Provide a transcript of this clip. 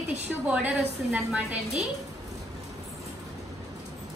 Tissue border వస్తుంది అనమాట అండి.